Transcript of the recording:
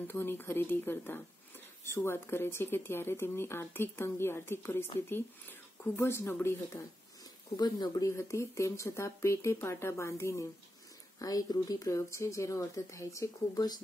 ગ્રંથોની ખરીદી કરતા. શું વાત કરે છે કે ત્યારે તેમની આર્થિક તંગી, આર્થિક પરિસ્થિતિ ખૂબ જ નબળી હતી. તેમ છતાં પેટે પાટા બાંધીને, આ એક રૂઢિપ્રયોગ છે જેનો અર્થ થાય છે ખૂબ જ.